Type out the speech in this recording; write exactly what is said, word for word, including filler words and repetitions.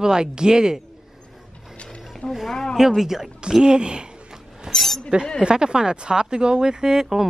Be like, get it. Oh, wow. He'll be like, get it. But if I could find a top to go with it, oh.